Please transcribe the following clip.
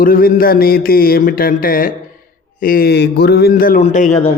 గురువింద నీతి ఏమిటంటే, ఈ గురువిందలు ఉంటాయి కదండి.